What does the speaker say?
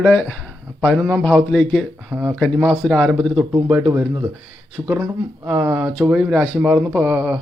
11-ാം ഭാവത്തിലേക്ക് കന്നിമാസത്തിന് ആരംഭത്തിന് തൊട്ടു മുമ്പായിട്ട് വരുന്നത്. ശുക്രനും ചൊവ്വയും രാശി മാറുന്നു.